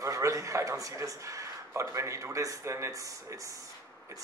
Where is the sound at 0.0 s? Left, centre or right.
Right.